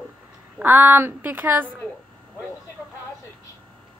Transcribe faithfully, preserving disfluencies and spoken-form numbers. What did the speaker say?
Um, because... Where's the secret passage?